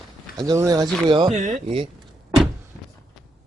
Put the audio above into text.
안전 운행하시고요. 예. 예.